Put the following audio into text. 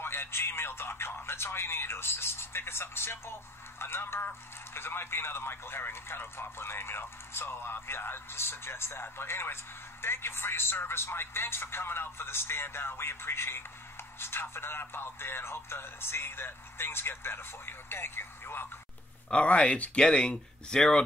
@gmail.com. That's all you need to do is just think of something simple, a number, because it might be another Michael Herring, kind of a popular name, you know. So, yeah, I just suggest that. But anyways, thank you for your service, Mike. Thanks for coming out for the stand down. We appreciate toughening it up out there and hope to see that things get better for you. Thank you. You're welcome. All right, it's getting 0.